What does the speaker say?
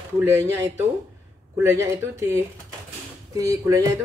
Gulanya itu.